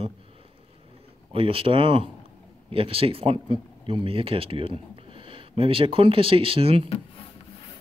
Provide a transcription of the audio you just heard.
Og jo større jeg kan se fronten, jo mere kan jeg styre den. Men hvis jeg kun kan se siden,